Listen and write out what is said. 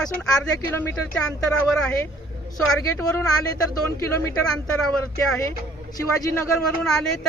पासून अर्ध्या किलोमीटरच्या अंतरावर आहे. स्वारगेटवरून आले तर 2 किलोमीटर अंतरावरती आहे. शिवाजीनगरवरून आले तर.